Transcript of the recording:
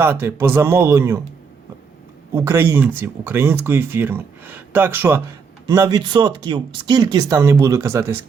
По замовленню українців, української фірми. Так що на відсотків, скількись там, не буду казати.